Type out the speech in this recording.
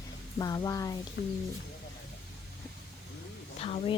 มาไหว้ที่ ท้าวเว